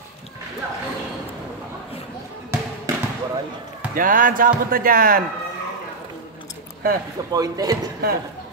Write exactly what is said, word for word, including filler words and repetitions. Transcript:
Diyan, saan punta dyan? Disappointed.